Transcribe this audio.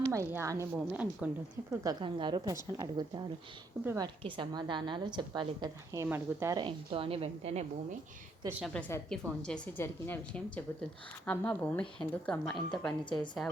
అమ్మయ్య అని భూమి అనుకుంటుంది. ఇప్పుడు గగన్ గారు ప్రశ్నలు అడుగుతారు. ఇప్పుడు వాటికి సమాధానాలు చెప్పాలి కదా, ఏం అడుగుతారో ఏంటో అని వెంటనే భూమి కృష్ణప్రసాద్కి ఫోన్ చేసి జరిగిన విషయం చెబుతుంది. అమ్మ భూమి, ఎందుకమ్మా ఇంత పని చేశావు?